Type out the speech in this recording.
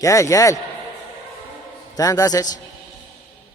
Gel gel. Bir tane daha seç.